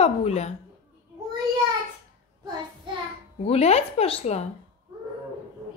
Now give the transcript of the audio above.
Бабуля? Гулять пошла. Гулять пошла?